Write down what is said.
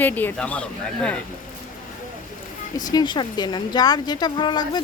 Ready এটা। জামার ওড়না একবারে রেডি। স্ক্রিনশট দিয়ে নেন, যার যেটা ভালো লাগবে।